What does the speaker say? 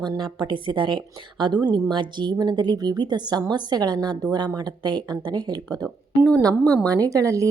ಪಠಿಸಿದರೆ ಅದು ನಿಮ್ಮ ಜೀವನದಲ್ಲಿ ವಿವಿಧ ಸಮಸ್ಯೆಗಳನ್ನು ದೂರ ಮಾಡುತ್ತೆ ಅಂತಲೇ ಹೇಳ್ಬೋದು. ಇನ್ನು ನಮ್ಮ ಮನೆಗಳಲ್ಲಿ.